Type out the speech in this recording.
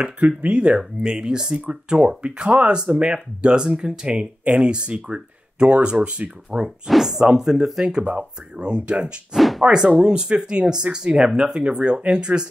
What could be there? Maybe a secret door, because the map doesn't contain any secret doors or secret rooms. Something to think about for your own dungeons. All right, so rooms 15 and 16 have nothing of real interest.